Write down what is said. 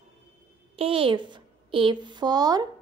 F. F for